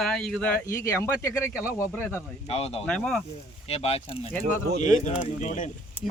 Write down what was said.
ಈಗ 80 ಎಕರೆಗೆಲ್ಲ ಒಬ್ಬರೇ ಇದಾರ ಇಲ್ಲಿ. ಹೌದೌದು. ನೈಮೋ. ಏ, ಬಾಳ ಚಂದ. ಎಲ್ಲಿ ಹೋದ್ರು?